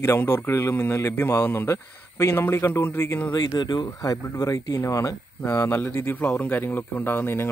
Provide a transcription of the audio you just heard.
Ground ഓർക്കിഡുകളും ഇന്ന് ലഭ്യമാകുന്നുണ്ട്. അപ്പോൾ ഈ നമ്മൾ ഈ കണ്ടുകൊണ്ടിരിക്കുന്നത് ഇതൊരു ഹൈബ്രിഡ് വെറൈറ്റി ഇനമാണ്. നല്ല രീതിയിൽ ഫ്ലവറും കാര്യങ്ങളൊക്കെ ഉണ്ടാകുന്ന ഇനങ്ങൾ.